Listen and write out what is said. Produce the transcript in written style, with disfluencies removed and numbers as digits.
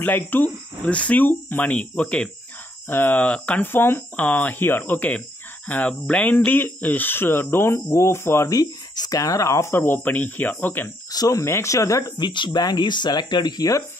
Like to receive money. Okay, confirm here. Okay, blindly don't go for the scanner after opening here. Okay, so make sure that which bank is selected here.